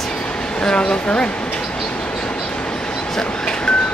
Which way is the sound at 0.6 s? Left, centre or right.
Left.